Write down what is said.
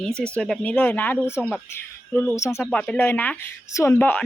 สวยๆแบบนี้เลยนะ ดูทรงแบบหรูๆทรงสปอร์ตไปเลยนะ ส่วนเบาะ